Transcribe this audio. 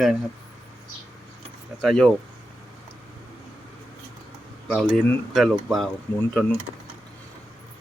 อยๆนะครับ แล้วก็โยก วาล์วลิ้นเพื่อหลบวาล์วหมุนจน